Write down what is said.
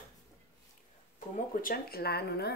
Kuv muab kuv tsob dlav no na.